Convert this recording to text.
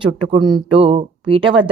చుట్టుకుంటూ పీట వద్ద.